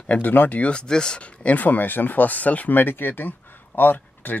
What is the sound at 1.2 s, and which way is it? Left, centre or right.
Speech, left.